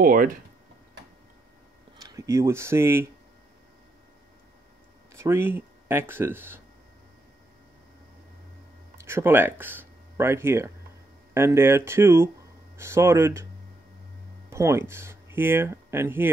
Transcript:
Board, you would see three X's, triple X right here, and there are two soldered points here and here.